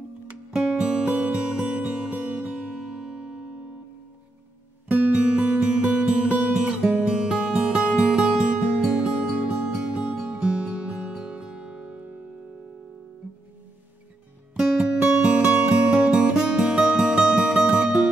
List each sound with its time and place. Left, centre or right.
0.5 s music: centre
4.8 s music: right
14.6 s music: right